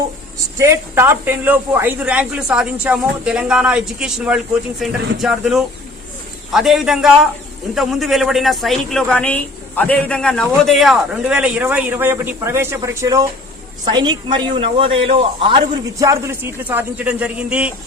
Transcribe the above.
State top 10 లోపు 5 ర్యాంకులు సాధించాము Telangana education world coaching centre విద్యార్థులు. అదేవిధంగా ఇంతకుముందు వెలువడిన సైనిక్లో గాని, అదేవిధంగా నవోదయ 2020-21 ప్రవేశ పరీక్షలో సైనిక్ మరియు నవోదయలో 6 విద్యార్థులు సీట్లు సాధించడం జరిగింది.